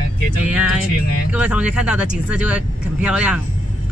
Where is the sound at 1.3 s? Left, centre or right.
Centre.